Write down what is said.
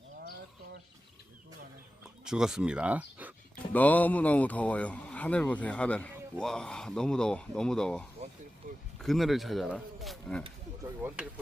죽었습니다. 너무너무 더워요. 하늘 보세요, 하늘. 와, 너무 더워, 너무 더워. 그늘을 찾아라. 예.